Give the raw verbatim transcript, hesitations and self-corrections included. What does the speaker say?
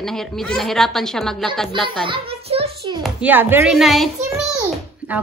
Nahir- medyo nahirapan siya maglakad-lakad. I have two shoes. Yeah, very nice. To me.